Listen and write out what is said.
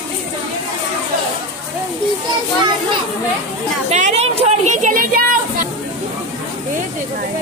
Parent छोड़ के चले जाओ।